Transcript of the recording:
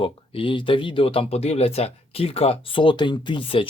І те відео там подивляться кілька сотень тисяч.